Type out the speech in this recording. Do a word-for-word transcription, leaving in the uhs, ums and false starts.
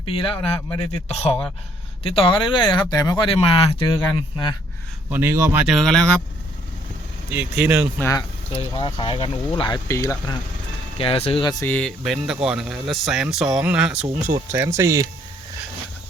ปีแล้วนะฮะไม่ได้ติดต่อกันติดต่อกันเรื่อยๆนะครับ แต่ไม่ค่อยได้มาเจอกันนะ วันนี้ก็มาเจอกันแล้วครับ อีกทีหนึ่งนะฮะเคยค้าขายกันโอ้หลายปีแล้วนะฮะแกซื้อคัสซีเบนซ์แต่ก่อนแล้วแสนสองนะฮะสูงสุดแสนสี่